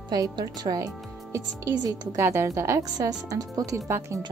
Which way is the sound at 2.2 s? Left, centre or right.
Right.